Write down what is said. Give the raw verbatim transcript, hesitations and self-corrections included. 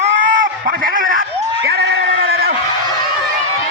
ฟังเสียงเลยนะครับเดี๋ยวเดี๋ยวเดี๋ยวเดี๋ยวเดี๋ยว